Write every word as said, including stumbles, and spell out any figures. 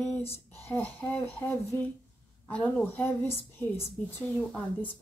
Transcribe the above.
Heavy, I don't know, heavy space between you and this.